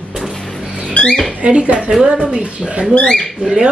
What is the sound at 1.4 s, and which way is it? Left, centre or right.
A woman's voice, right.